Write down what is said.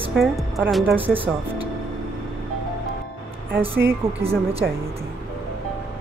है और अंदर से सॉफ्ट। ऐसी ही कुकीज़ हमें चाहिए थी।